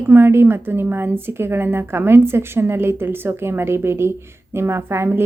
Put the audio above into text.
ಮಾಡಿ ಮತ್ತು ನಿಮ್ಮ ಅನಿಸಿಕೆಗಳನ್ನು ಕಮೆಂಟ್ ಸೆಕ್ಷನ್ನಲ್ಲಿ ತಿಳಿಸೋಕೆ ಮರಿಬೇಡಿ. ನಿಮ್ಮ ಫ್ಯಾಮಿಲಿ.